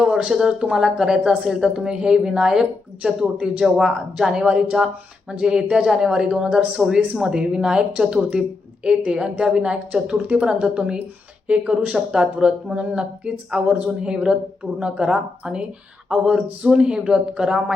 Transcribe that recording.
वर्ष जर तुम्हाला करायचं असेल तर तुम्ही हे विनायक चतुर्थी जेव्हा जानेवारीच्या म्हणजे येत्या जानेवारी 2026मध्ये विनायक चतुर्थी येते आणि त्या विनायक चतुर्थीपर्यंत तुम्ही हे करू शकतात व्रत. म्हणून नक्कीच आवर्जून हे व्रत पूर्ण करा आणि आवर्जून हे व्रत करा.